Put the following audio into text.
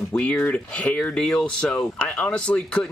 weird hair deal, so I honestly couldn't